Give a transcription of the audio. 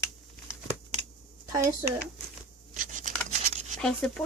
다 했어요. 베이스.